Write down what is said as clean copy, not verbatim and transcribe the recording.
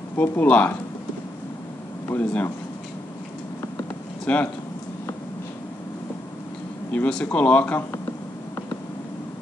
Popular, por exemplo, certo? E você coloca.